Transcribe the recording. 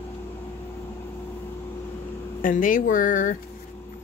And they were